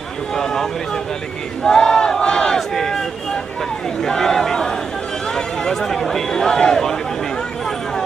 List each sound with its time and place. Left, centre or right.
0.4 s speech: centre
4.0 s speech: centre